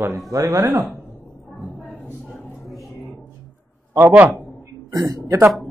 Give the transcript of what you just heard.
गर्ने, गरेन। अब यता।